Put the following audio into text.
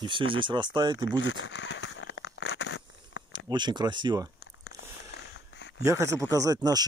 И все здесь растает и будет очень красиво. Я хотел показать наши.